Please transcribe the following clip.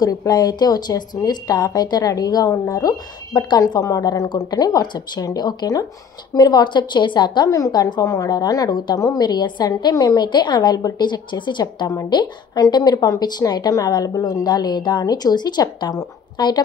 Reply అయితే వచ్చేస్తుంది. Staff అయితే రెడీగా ఉన్నారు. But confirm order అనుకుంటేనే వాట్సాప్ చేయండి, ఓకేనా? మీరు వాట్సాప్ చేశాక మేము కన్ఫర్మ్ ఆర్డర్ అని అడుగుతాము. మీరు ఎస్ అంటే మేమైతే అవైలబిలిటీ చెక్ చేసి చెప్తామండి. అంటే మీరు పంపించిన ఐటమ్ అవైలబుల్ ఉందా లేదా అని చూసి చెప్తాము. ఐటమ్.